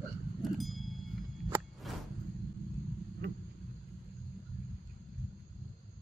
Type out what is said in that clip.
(no speech)